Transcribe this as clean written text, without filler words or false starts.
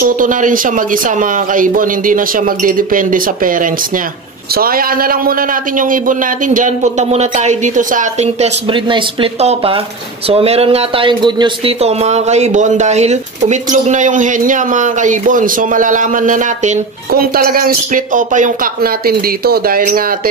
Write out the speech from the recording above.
Matuto na rin siya mag-isa, mga kaibon, hindi na siya magdedepende sa parents niya. So hayaan na lang muna natin yung ibon natin dyan. Punta muna tayo dito sa ating test breed na split opa. So meron nga tayong good news dito, mga kaibon, dahil umitlog na yung hen niya, mga kaibon. So malalaman na natin kung talagang split opa yung cock natin dito dahil nga